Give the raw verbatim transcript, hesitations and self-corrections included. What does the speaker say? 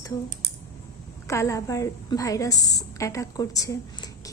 কাল আবার virus attack করছে।